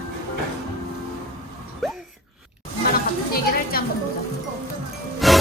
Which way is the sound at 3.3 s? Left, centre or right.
Left.